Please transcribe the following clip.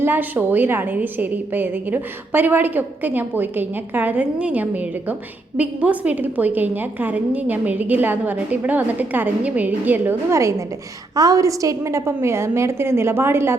എല്ലാ ഷോയിലാണെങ്കിലും ശരി, ഇപ്പോൾ ഏതെങ്കിലും പരിപാടിക്കൊക്കെ ഞാൻ പോയി കഴിഞ്ഞാൽ കരഞ്ഞ് ഞാൻ മെഴുകും. ബിഗ് ബോസ് വീട്ടിൽ പോയി കഴിഞ്ഞാൽ കരഞ്ഞ് ഞാൻ മെഴുകില്ല എന്ന് പറഞ്ഞിട്ട് ഇവിടെ വന്നിട്ട് കരഞ്ഞ് മെഴുകിയല്ലോ എന്ന് പറയുന്നുണ്ട്. ആ ഒരു സ്റ്റേറ്റ്മെൻറ്റ് അപ്പം മേഡത്തിന് നിലപാടില്ലാത്ത.